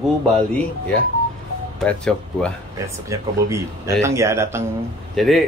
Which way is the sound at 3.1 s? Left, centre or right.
Centre.